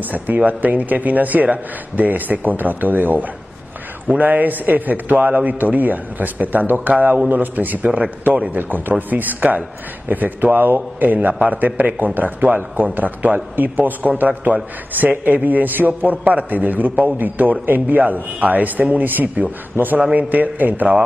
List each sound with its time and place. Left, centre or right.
0.4 s a man's voice: right